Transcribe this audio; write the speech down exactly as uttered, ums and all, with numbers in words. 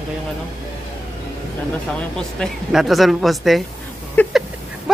Ko yung ano, natrasan ko yung poste. Natrasan mo poste?